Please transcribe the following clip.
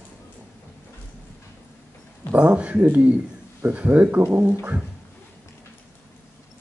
War für die Bevölkerung.